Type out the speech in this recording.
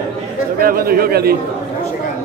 Tô gravando o jogo ali.